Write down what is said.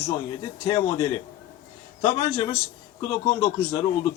117 T modeli. Tabancamız Glock 19'ları oldukça